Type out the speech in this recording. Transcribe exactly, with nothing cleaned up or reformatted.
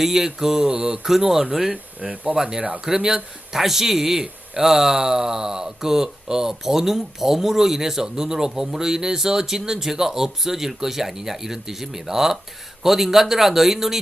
죄의 그 근원을 뽑아내라. 그러면 다시 어, 그 어, 범, 범으로 인해서, 눈으로 범으로 인해서 짓는 죄가 없어질 것이 아니냐, 이런 뜻입니다. 곧 인간들아, 너희 눈이.